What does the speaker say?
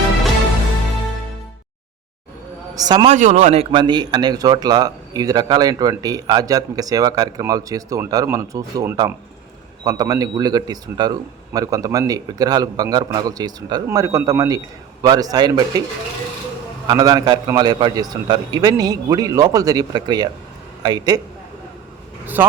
సమాజంలో అనేక మంది అనేక చోట్ల వివిధ రకాలైనటువంటి ఆధ్యాత్మిక సేవా కార్యక్రమాలు చేస్తూ ఉంటారు. మనం చూస్తూ ఉంటాం. కొంతమంది గుళ్ళు కట్టిస్తుంటారు, మరి కొంతమంది విగ్రహాలకు బంగారపు నగలు చేస్తుంటారు, మరి కొంతమంది వారి స్థాయిని బట్టి అన్నదాన కార్యక్రమాలు ఏర్పాటు చేస్తుంటారు. ఇవన్నీ గుడి లోపల జరిగే ప్రక్రియ. అయితే.